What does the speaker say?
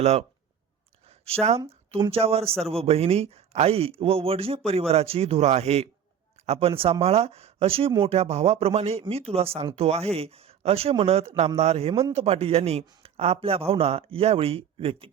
श्याम, तुमच्यावर सर्व बहिणी, आई व वडजे परिवाराची धुरा आहे. आपण सांभाळा अशी मोठ्या भावाप्रमाणे मी तुला सांगतो आहे, असे म्हणत नामदार हेमंत पाटील यांनी आपल्या भावना यावेळी व्यक्त.